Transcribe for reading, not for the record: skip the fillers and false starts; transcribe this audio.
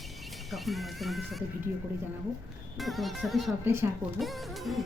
তখন আবার তোমাদের সাথে ভিডিও করে জানাবো, তোমাদের সাথে সবটাই শেয়ার করবো। হ্যাঁ।